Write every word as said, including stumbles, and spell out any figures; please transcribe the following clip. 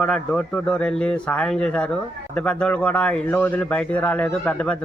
కూడా door to door వెళ్ళి సహాయం చేశారు. పెద్ద పెద్దోళ్ళు కూడా ఇల్లు వదిలి బయటికి రాలేదు. పెద్ద పెద్ద.